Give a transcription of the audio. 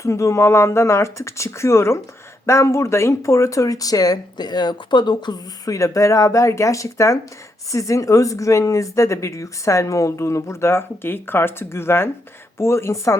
Tutunduğum alandan artık çıkıyorum. Ben burada İmparatoriçe kupa dokuzlusuyla beraber gerçekten sizin özgüveninizde de bir yükselme olduğunu, burada geyik kartı güven. Bu insan.